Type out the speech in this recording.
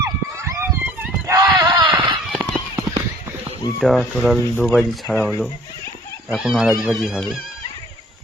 এটা টোটাল দু বাজি ছাড়া হলো, এখন আর এক বাজি হবে।